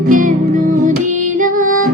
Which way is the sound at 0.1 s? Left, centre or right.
Right.